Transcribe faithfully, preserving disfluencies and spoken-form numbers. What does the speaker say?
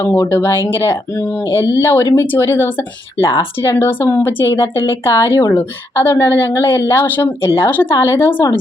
അങ്ങോട്ട് ഭയങ്കര എല്ലാം ഒരുമിച്ച് ഒരു ദിവസം, ലാസ്റ്റ് രണ്ട് ദിവസം മുമ്പ് ചെയ്തിട്ടല്ലേ കാര്യമുള്ളൂ. അതുകൊണ്ടാണ് ഞങ്ങൾ എല്ലാ വർഷവും എല്ലാ വർഷവും തലേ ദിവസമാണ്.